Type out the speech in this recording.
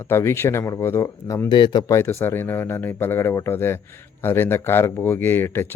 ತಾವು ವೀಕ್ಷಣೆ ಮಾಡ್ಬೋದು. ನಮ್ಮದೇ ತಪ್ಪಾಯಿತು ಸರ್, ಏನೋ ನಾನು ಬಲಗಡೆ ಹೊಟ್ಟೋದೆ, ಅದರಿಂದ ಕಾರ್ಗೆ ಹೋಗಿ ಟಚ್.